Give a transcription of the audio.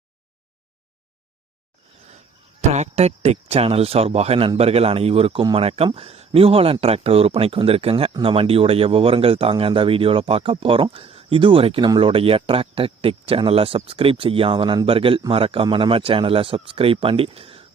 Tractor tech channel சார்பாக நண்பர்கள் அனைவருக்கும் வணக்கம். New Haaland tractor விற்பனைக்கு வந்திருக்குங்க. இந்த வண்டியுடைய விவரங்கள் தாங்க அந்த வீடியோவில் பார்க்க போகிறோம். இதுவரைக்கும் நம்மளுடைய டிராக்டர் டெக் சேனலை சப்ஸ்கிரைப் செய்யாத நண்பர்கள் மறக்காம நம்ம சேனலை சப்ஸ்கிரைப் பண்ணி